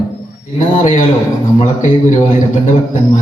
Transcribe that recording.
പിന്നെ അറിയാലോ, നമ്മളൊക്കെ ഈ ഗുരുവായൂരപ്പന്റെ ഭക്തന്മാർ.